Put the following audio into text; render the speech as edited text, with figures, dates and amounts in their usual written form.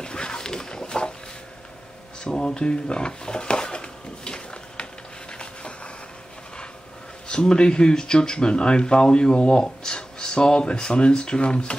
So I'll do that. Somebody whose judgment I value a lot saw this on Instagram.